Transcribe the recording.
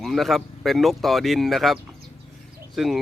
นะครับ เป็นนกต่อดินนะครับ ซึ่ง